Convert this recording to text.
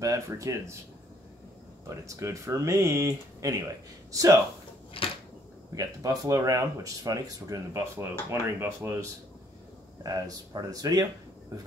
Bad for kids, but it's good for me. Anyway, so we got the buffalo round, which is funny because we're doing the Wandering Buffaloes as part of this video. We've